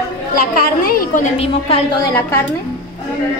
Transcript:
La carne y con el mismo caldo de la carne.